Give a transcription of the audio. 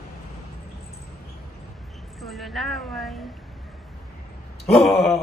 Tulo laway.